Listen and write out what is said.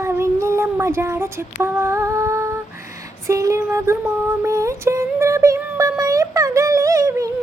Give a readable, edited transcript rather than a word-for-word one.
వెన్నెలమ్మ జాడ చెప్పవా, సిలువగు మోమే చంద్రబింబమై పగలే.